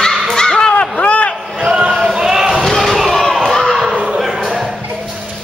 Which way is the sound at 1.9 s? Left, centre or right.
Centre.